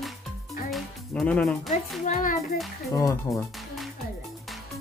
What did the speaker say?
No, no, no, no. What's wrong with the color? Hold on, hold on.